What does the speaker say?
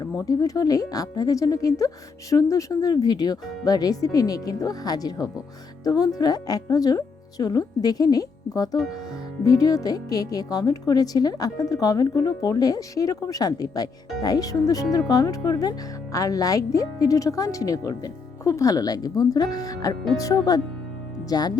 Motivate হলেই আপনাদের জন্য কিন্তু সুন্দর সুন্দর ভিডিও বা রেসিপি নিয়ে কিন্তু হাজির হব। তো বন্ধুরা, এক নজর চলুন দেখে নেই গত ভিডিওতে কে কে কমেন্ট করেছিলেন। আপনাদের কমেন্টগুলো পড়লে সেই রকম শান্তি পাই, তাই সুন্দর সুন্দর কমেন্ট করবেন আর লাইক দিয়ে ভিডিওটা কন্টিনিউ করবেন, খুব ভালো লাগে বন্ধুরা। আর উৎসাহ বা জাগিয়ে।